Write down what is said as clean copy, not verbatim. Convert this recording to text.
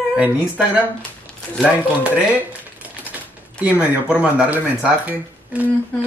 En Instagram la encontré y me dio por mandarle mensaje.